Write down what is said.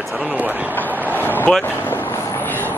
I don't know why. But